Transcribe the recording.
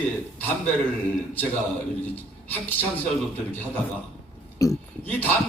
담배를 제가 이렇게 학창 시절부터 이렇게 하다가 이 담배.